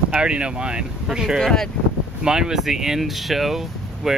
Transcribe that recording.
I already know mine, for sure. Go ahead. Mine was the end show where